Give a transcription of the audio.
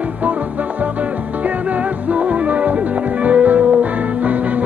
Importa saber quién es uno.